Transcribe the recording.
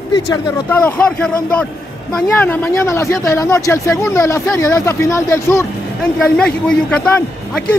Pitcher derrotado Jorge Rondón. Mañana a las 7 de la noche, el segundo de la serie de esta final del sur entre el México y Yucatán. Aquí.